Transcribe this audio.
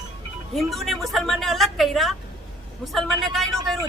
હિન્દુને મુસલમાનને અલગ કર્યા, મુસલમાનને કાંઈ ન કર્યું.